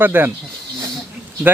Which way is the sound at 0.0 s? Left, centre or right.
Right.